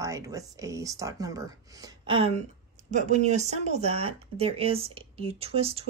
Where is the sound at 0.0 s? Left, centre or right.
Centre.